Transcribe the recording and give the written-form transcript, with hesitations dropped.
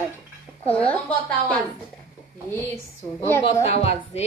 Vamos botar o azeite. Isso, vamos botar o azeite.